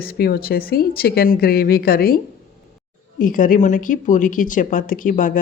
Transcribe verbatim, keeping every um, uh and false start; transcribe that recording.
Recipe వచ్చేసి chicken gravy curry. ఈ curry మనకి పూరికి, చపాతీకి బాగా.